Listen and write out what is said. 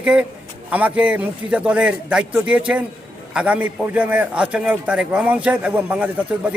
আমাকে মুক্তিযোদ্ধা দলের দায়িত্ব দিয়েছেন। আগামী প্রজন্মের রাষ্ট্রনায়ক তারেক রহমান সাহেব এবং বাংলাদেশ জাতীয়তাবাদী।